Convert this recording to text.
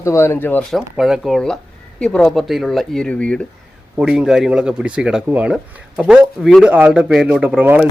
10-15 വർഷം പഴക്കമുള്ള ഈ പ്രോപ്പർട്ടിയിലുള്ള ഈ ഒരു വീട് പൊടിയും കാര്യങ്ങളൊക്കെ പിടിച്ച് കിടക്കുവാണ്. അപ്പോൾ വീട് ആളുടെ പേരിലോട്ട് പ്രമാണം.